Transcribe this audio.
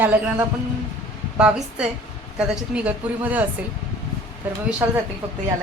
या लग्नाला पण 22च आहे, कदाचित मी इगतपुरीमध्ये असेल, तर मग विशाल जातील फक्त या.